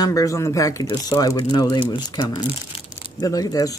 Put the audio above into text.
Numbers on the packages so I would know they was coming. But look at this.